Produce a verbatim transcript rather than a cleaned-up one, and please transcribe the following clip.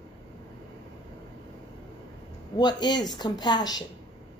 What is compassion?